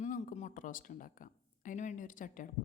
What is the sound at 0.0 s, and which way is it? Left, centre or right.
A woman's voice, left.